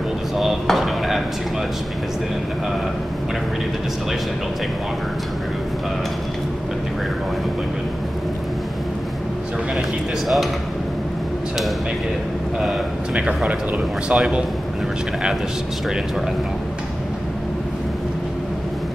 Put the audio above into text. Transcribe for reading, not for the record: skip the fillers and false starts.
Will dissolve, but you don't want to add too much because then whenever we do the distillation, it'll take longer to remove the greater volume of liquid. So we're going to heat this up to make our product a little bit more soluble, and then we're just going to add this straight into our ethanol.